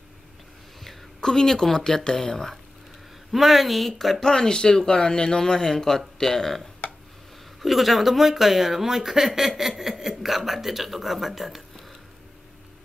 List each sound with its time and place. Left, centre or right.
1.2 s speech: centre
3.3 s speech: centre
4.2 s speech: centre
7.6 s speech: centre